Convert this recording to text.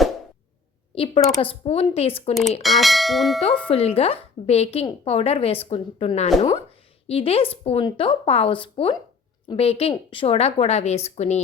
ఇప్పుడు ఒక స్పూన్ తీసుకుని ఆ స్పూన్తో ఫుల్గా బేకింగ్ పౌడర్ వేసుకుంటున్నాను. ఇదే స్పూన్తో పావు spoon baking soda కూడా వేసుకుని.